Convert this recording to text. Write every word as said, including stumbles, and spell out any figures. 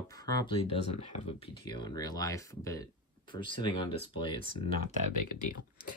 Probably doesn't have a P T O in real life, but for sitting on display, it's not that big a deal.